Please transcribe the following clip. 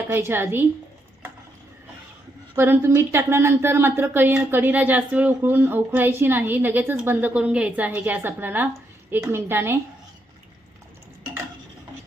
टाकायच्या आधी. परंतु मीठ टाकल्यानंतर मात्र कढीला जास्त वेळ उकळायची नाही, लगेचच बंद करून घ्यायचं आहे गॅस आपल्याला 1 मिनिटाने.